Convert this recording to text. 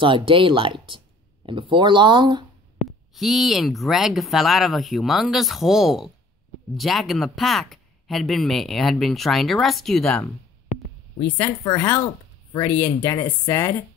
Saw daylight, and before long, he and Greg fell out of a humongous hole. Jack and the pack had been trying to rescue them. We sent for help, Freddy and Dennis said.